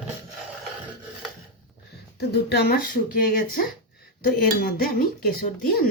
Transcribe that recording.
তো দুধটা আমার শুকিয়ে গেছে, তো এর মধ্যে আমি কেশর দিয়ে।